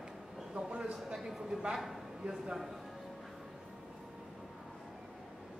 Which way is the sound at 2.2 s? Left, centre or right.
Centre.